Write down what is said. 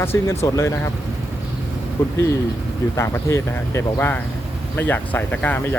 ซื้อเงินสดเลยนะครับ คุณพี่อยู่ต่างประเทศนะฮะแกบอกว่าไม่อยากใส่ตะกร้าไม่อยาก